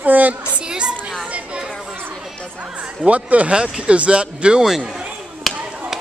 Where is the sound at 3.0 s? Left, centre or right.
Right.